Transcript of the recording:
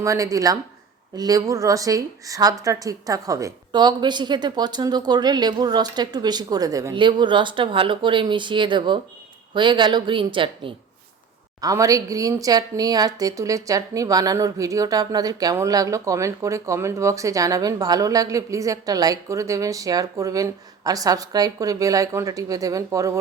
পরিমাণে দিলাম। লেবুর রসেই স্বাদটা ঠিকঠাক হবে। টক বেশি খেতে পছন্দ করলে লেবুর রসটা একটু বেশি করে দেবেন। লেবুর রসটা ভালো করে মিশিয়ে দেব। হয়ে গেল গ্রিন চাটনি। আমার এই গ্রিন চাটনি আর তেঁতুলের চাটনি বানানোর ভিডিওটা আপনাদের কেমন লাগলো কমেন্ট করে কমেন্ট বক্সে জানাবেন। ভালো লাগলে প্লিজ একটা লাইক করে দেবেন, শেয়ার করবেন আর সাবস্ক্রাইব করে বেল আইকনটা টিপে দেবেন। পরবর্তী।